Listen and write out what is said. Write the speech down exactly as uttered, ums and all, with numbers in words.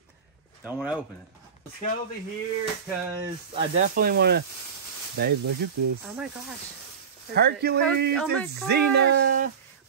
Don't want to open it. Let's go over here because I definitely want to. Babe, look at this. Oh my gosh. Hercules, oh my it's Xena.